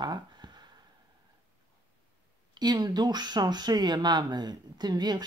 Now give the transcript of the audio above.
Im dłuższą szyję mamy, tym większy.